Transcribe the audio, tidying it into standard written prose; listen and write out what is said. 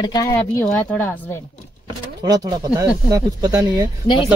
लड़का है अभी हुआ है थोड़ा हस्बैंड। थोड़ा थोड़ा पता है, उतना कुछ पता नहीं है। नहीं। मतलब।